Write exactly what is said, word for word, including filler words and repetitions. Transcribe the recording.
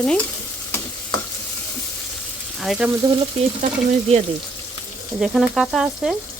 নেই। আর এটার মধ্যে হলো পেঁয়াজ কাঁচামরিচ দিয়ে দিই, যেখানে কাটা আছে।